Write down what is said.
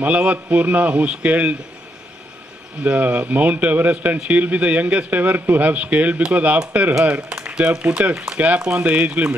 Malavath Purna, who scaled the Mount Everest, and she will be the youngest ever to have scaled, because after her, they have put a cap on the age limit.